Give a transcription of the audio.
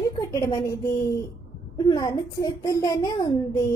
కొట్టడం అనేది మన చేతుల్లోనే ఉంది.